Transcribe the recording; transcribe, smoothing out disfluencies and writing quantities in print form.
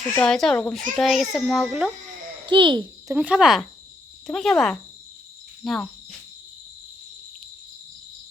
ছুটো হয়েছে, ওরকম ছুটো হয়ে গেছে মোয়াগুলো। কি তুমি খাবা? তুমি খাবা? নাও।